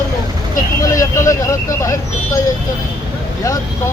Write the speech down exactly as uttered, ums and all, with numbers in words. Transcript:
तर तुम्हाला एकाला घरातनं बाहेर फिरता यायचं नाही. ह्या.